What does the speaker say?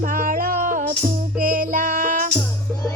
माळ तू केला.